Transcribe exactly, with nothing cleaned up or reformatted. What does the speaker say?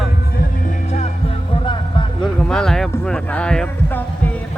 รถก็มาหลายครับมาหลายครับ